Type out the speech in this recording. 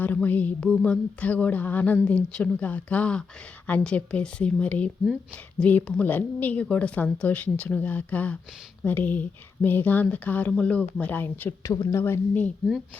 వారమై భూమంతా కూడా ఆనందించునుగాక అని చెప్పేసి, మరి ద్వీపములన్నీ కూడా సంతోషించునుగాక, మరి మేఘాంధకారములు మరి ఆయన చుట్టూ ఉన్నవన్నీ.